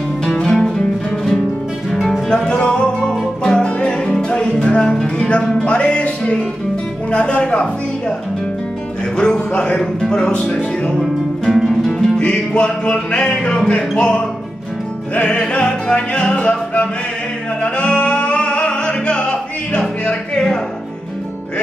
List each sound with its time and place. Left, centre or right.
0.4 s music: centre
2.2 s music: centre
3.0 s music: centre
3.5 s music: centre
9.1 s music: centre
11.0 s music: centre
12.2 s music: centre